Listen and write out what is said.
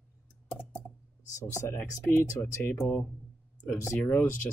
So set XP to a table of zeros just